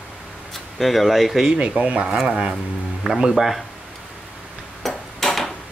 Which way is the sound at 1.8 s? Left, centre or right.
Right.